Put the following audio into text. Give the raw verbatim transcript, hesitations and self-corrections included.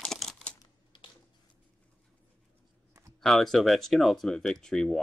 Alex Ovechkin, Ultimate Victory.